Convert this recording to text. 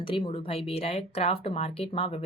મંત્રી મુળુભાઈ બેરાએ ક્રાફ્ટ માર્કેટમાં વિવિધ.